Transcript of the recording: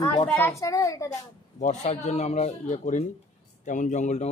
বর্ষার জন্য আমরা ইয়ে করিনি তেমন জঙ্গল।